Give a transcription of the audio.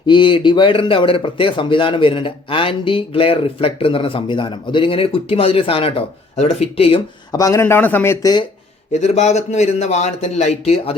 ഈ ഡിവൈഡറിന്റെ അവിടെ ഒരു പ്രത്യേക സംവിധാനം വരുന്നുണ്ട്, anti glare reflector എന്ന് പറഞ്ഞ സംവിധാനം. അതൊരു ഇങ്ങനെ ഒരു കുറ്റി മാതിരി ഒരു സാധനം കേട്ടോ, അതവിടെ ഫിറ്റ് ചെയ്യും. അപ്പോൾ അങ്ങനെ ഉണ്ടാവുന്ന സമയത്ത് എതിർഭാഗത്ത് നിന്ന് വരുന്ന വാഹനത്തിന്റെ ലൈറ്റ്.